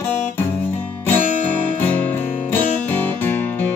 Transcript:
(no speech)